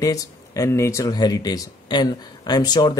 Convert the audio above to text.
And natural heritage. And I am sure.